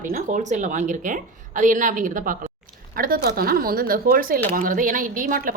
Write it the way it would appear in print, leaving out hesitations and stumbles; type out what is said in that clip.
அப்படின்னா ஹோல்சேலில் வாங்கியிருக்கேன். அது என்ன அப்படிங்கிறத பார்க்கலாம். அடுத்தது பார்த்தோம்னா நம்ம வந்து இந்த ஹோல்சேலில் வாங்குறது, ஏன்னா டிமார்ட்டில்.